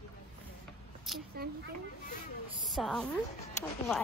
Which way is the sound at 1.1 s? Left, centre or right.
Centre.